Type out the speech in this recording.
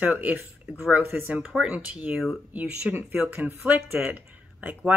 So if growth is important to you, you shouldn't feel conflicted. Like, why